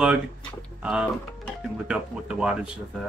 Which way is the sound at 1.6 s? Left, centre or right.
Centre.